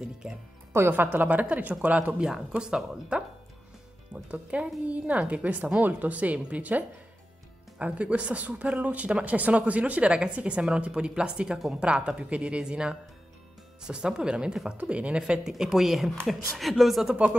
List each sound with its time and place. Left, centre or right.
0.2 s speech: centre
0.9 s speech: right
2.5 s speech: centre
7.8 s speech: right
15.5 s speech: centre
17.1 s speech: right